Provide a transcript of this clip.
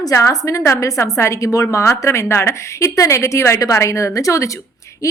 ജാസ്മിനും തമ്മിൽ സംസാരിക്കുമ്പോൾ മാത്രം എന്താണ് ഇത്ര നെഗറ്റീവായിട്ട് പറയുന്നതെന്ന് ചോദിച്ചു. ഈ